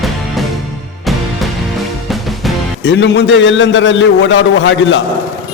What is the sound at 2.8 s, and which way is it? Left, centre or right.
A man's voice, left.